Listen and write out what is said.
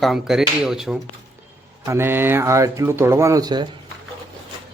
કામ કરી રહ્યો છું અને આ એટલું તોડવાનું છે.